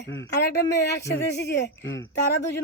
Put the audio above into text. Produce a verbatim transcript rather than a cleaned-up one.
আর একটা মেয়ে একসাথে এসেছে। হুম। তারা দুজন।